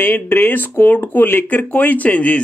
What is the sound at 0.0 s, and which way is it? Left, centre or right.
Speech, left.